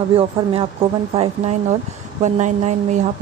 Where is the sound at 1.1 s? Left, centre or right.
Right.